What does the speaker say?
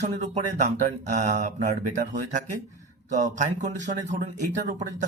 উপরে দামটা আপনার বেটার হয়ে থাকে। তো ফাইন কন্ডিশনে ধরুন এইটার উপরে যদি